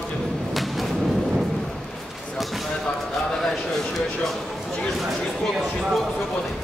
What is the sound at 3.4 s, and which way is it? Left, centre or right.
A man's voice, centre.